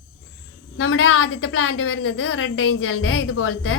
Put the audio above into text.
നമ്മുടെ ആദ്യത്തെ പ്ലാന്റ് വരുന്നത് റെഡ് ഏഞ്ചലിന്റെ ഇതുപോലത്തെ